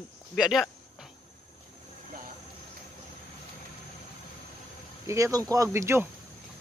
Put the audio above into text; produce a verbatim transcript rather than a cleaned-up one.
Biya dia. Kaya itong kuag video.